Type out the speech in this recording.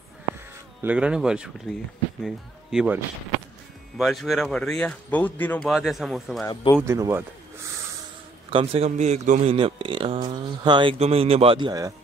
लग रहा है ना बारिश पड़ रही है, ये बारिश वगैरह पड़ रही है। बहुत दिनों बाद ऐसा मौसम आया, बहुत दिनों बाद, कम से कम भी 1-2 महीने, हाँ 1-2 महीने बाद ही आया।